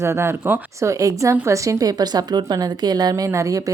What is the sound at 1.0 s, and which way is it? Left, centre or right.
A woman's voice, right.